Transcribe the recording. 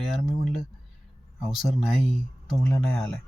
यार. मी म्हणलं, अहो सर नाही. तो म्हणला, नाही आलाय.